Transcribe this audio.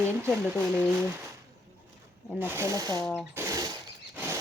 ಎಂಚುಂಡು ತೂಲೆ ಎನ್ನ ಕೆಲಸ.